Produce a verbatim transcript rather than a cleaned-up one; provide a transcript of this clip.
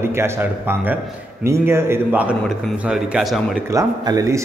Ready கேஷாக எடுப்பாங்க. நீங்கள் எதுவும் வாகனம் எடுக்கணும்னு சொன்னால் ரெடி கேஷாகவும் எடுக்கலாம், அல்ல லீஸ்.